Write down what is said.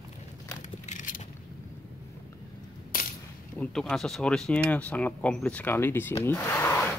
Untuk aksesorisnya sangat komplit sekali di sini.